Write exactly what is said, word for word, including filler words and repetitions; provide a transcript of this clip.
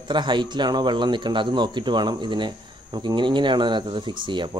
എത്ര ഹൈറ്റിലാണോ വെള്ളം നിൽക്കേണ്ടത് അത് നോക്കിയിട്ട് വേണം ഇതിനെ നമുക്ക് ഇങ്ങനെ ഇങ്ങനെയാണ് അതിനകത്തത് ഫിക്സ് ചെയ്യുക.